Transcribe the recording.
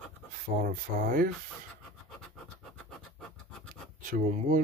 4 and 5. 2 and 1.